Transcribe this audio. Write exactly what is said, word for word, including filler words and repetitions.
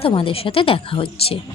তোমাদের সাথে দেখা হচ্ছে।